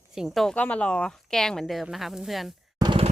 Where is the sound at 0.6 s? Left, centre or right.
Left.